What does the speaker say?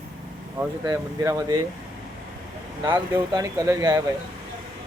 पाहू शकता, या मंदिरामध्ये नागदेवता आणि कलश गायब आहे.